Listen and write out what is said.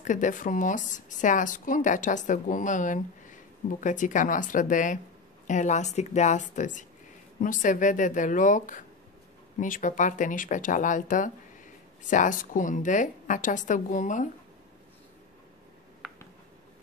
Cât de frumos se ascunde această gumă în bucățica noastră de elastic de astăzi. Nu se vede deloc, nici pe parte, nici pe cealaltă. Se ascunde această gumă.